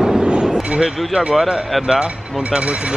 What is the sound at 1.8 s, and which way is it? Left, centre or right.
Speech, centre.